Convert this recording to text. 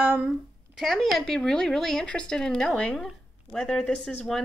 Tammy, I'd be really, really interested in knowing whether this is one